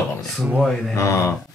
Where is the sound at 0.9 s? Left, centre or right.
Left.